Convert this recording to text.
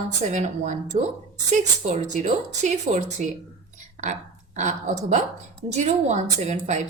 1712640343 অথবা 0175।